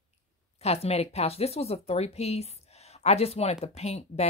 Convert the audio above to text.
Cosmetic pouch. This was a 3-piece. I just wanted the pink bag.